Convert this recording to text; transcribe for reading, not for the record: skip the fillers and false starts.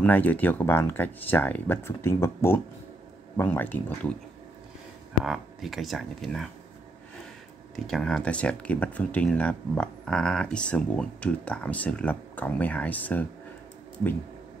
Hôm nay giới thiệu các bạn cách giải bất phương trình bậc 4 bằng máy tính bỏ túi. Đó, thì cách giải như thế nào? Thì chẳng hạn ta xét cái bất phương trình là ax4 trừ 8x lập cộng 12x bình.